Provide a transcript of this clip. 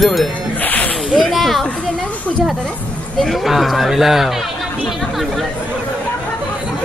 ඒ නෑ, අපි දෙන්නගේ කුජ හතර. දෙන්නගේ. ආ වෙලා.